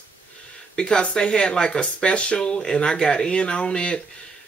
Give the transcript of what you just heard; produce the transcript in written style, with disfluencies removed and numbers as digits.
because they had like a special and I got in on it.